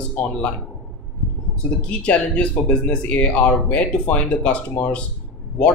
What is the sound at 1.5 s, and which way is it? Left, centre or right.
Speech, centre.